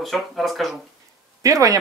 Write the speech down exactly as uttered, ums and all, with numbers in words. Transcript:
Все расскажу. Первое.